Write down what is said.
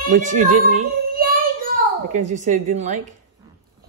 Which you didn't eat? Because you said you didn't like?